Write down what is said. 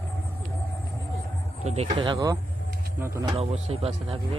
তো দেখতে থাকো, নতুন হলে অবশ্যই পাশে থাকবে।